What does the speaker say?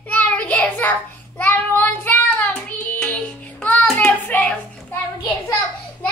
Never gives up, never runs out on me. Well, never fails, never gives up.